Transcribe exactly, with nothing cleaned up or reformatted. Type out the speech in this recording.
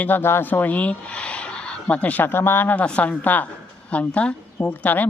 ದಾಸೋಹಿ ಮತ್ತು ಶತಮಾನದ ಸಂತ ಅಂತ ಕೂಗ್ತಾರೆ.